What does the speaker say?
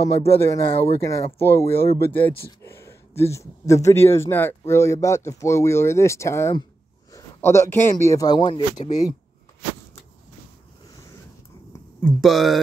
My brother and I are working on a four-wheeler, but the video is not really about the four-wheeler this time. Although it can be if I wanted it to be. But